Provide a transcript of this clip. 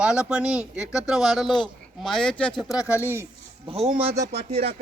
बालपणी एकत्र वाढलो मायेच्या छत्राखाली, भाऊ माझा पाठीराखा.